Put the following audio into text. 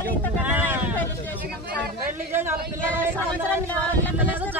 పెళ్లి చేసి వాళ్ళ పిల్లలు. సంవత్సరం.